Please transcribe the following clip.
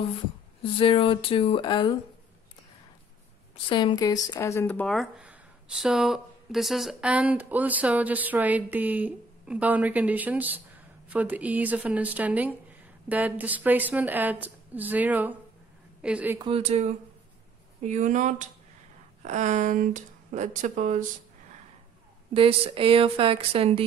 Of 0 to L, same case as in the bar. So this is, and also just write the boundary conditions for the ease of understanding, that displacement at 0 is equal to u naught, and let's suppose this a of x and d.